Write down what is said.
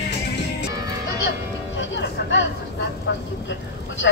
Студенты-пенсионеры катаются в по скидке.